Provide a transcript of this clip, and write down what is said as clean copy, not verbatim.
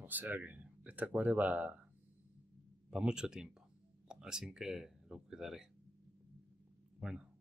O sea que este acuario va mucho tiempo, así que lo cuidaré. Bueno.